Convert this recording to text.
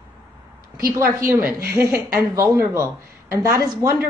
People are human and vulnerable, and that is wonderful.